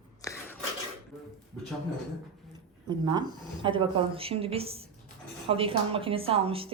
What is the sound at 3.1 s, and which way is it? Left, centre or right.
A woman's voice, centre.